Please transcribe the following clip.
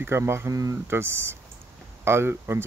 Machen, dass all unsere